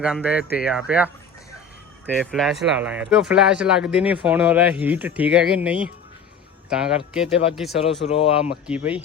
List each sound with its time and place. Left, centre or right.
0.0 s speech: centre
8.0 s speech: left
8.4 s speech: centre